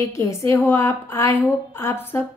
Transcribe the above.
कैसे हो आप? I hope आप सब।